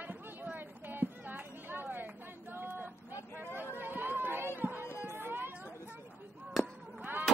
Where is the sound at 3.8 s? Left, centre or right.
Right.